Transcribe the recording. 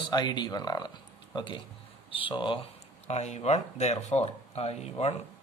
ID1 ആണ്. Okay, so I1, therefore I1.